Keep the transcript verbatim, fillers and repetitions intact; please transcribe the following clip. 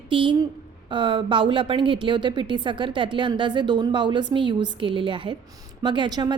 तीन बाऊल आपण घेतले होते पिठी साखर, त्यातले अंदाजे दोन बाऊलच मी यूज केलेले आहेत. मग ह्याच्यामध्ये.